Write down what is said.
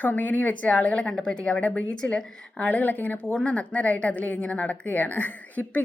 Romania വെച്ച് ആളുകളെ കണ്ടപ്പോഴത്തേക്ക് അവിടെ ബീച്ചിൽ ആളുകളൊക്കെ ഇങ്ങനെ പൂർണ്ണ നഗ്നരായിട്ട് അതിൽ ഇങ്ങനെ നടക്കുകയാണ്. ഹിപ്പി.